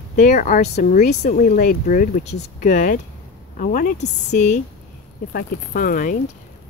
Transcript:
There are some recently laid brood, which is good. I wanted to see if I could find.